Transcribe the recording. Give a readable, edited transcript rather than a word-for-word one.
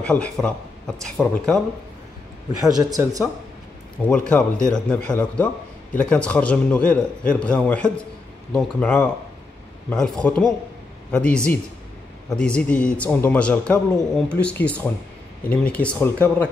بحال الحفرة غتحفر بالكابل. والحاجة الثالثة هو الكابل داير عندنا بحال هكذا، الا كانت خارجه منه غير brin واحد، donc مع ال frottement غادي يزيد يت endommagea ال câble، و en plus كيسخن، يعني ملي كيسخن الكابل راه.